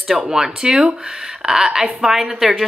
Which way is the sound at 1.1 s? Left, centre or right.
Centre.